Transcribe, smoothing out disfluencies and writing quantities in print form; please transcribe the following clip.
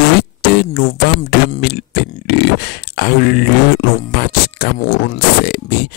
8 novembre 2022 a eu lieu le match Cameroun-Serbie.